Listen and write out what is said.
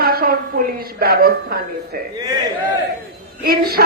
প্রশাসন পুলিশ ব্যবস্থা নিতে।